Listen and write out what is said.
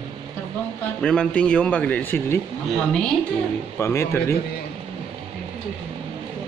Terbongkar. Memang tinggi ombak di sini, di? 4 meter. 4 meter, di?